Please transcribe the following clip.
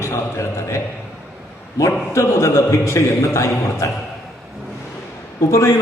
ಅಂತ ಹೇಳ್ತಾರೆ. ಮೊಟ್ಟ ಮೊದಲ ಭಿಕ್ಷೆಯನ್ನು ತಾಯಿ ಕೊಡ್ತಾಳೆ. ಉಪನಯನ.